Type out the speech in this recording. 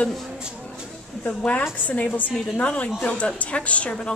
The wax enables me to not only build up texture, but